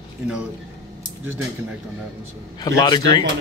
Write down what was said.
You know, just didn't connect on that one. So. A lot of green.